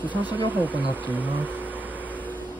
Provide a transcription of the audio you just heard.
酸素療法を行っています。